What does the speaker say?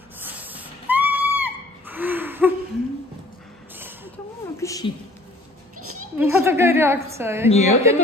Это мама пищит. У меня такая реакция. Нет, это